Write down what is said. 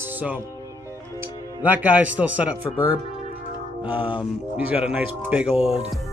So that guy's still set up for Birb. He's got a nice big old